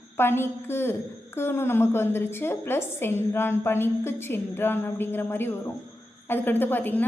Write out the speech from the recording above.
பணிக்கு, குன்னு நமக்கு வந்துருச்சு, ப்ளஸ் சென்றான், பணிக்கு சென்றான் அப்படிங்கிற மாதிரி வரும். அதுக்கடுத்து பார்த்திங்கன்னா.